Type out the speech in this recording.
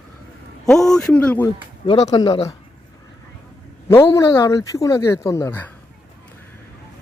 힘들고 열악한 나라. 너무나 나를 피곤하게 했던 나라.